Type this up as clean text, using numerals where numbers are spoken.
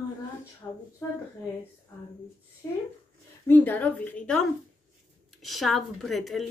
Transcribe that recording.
რა ჩავიცვა დღეს, არ ვიცი. მინდა რომ ვიყიდო შავ ბრეტელი.